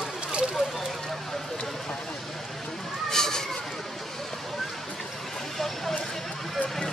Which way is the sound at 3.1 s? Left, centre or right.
Centre.